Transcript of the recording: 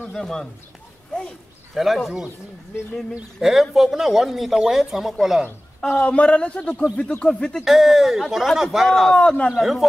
Juice man. Chela juice. Mfo ku na 1 meter wa tshama kwalano. Ah, mara leswi ti-COVID. Coronavirus. Kona la. Mfo.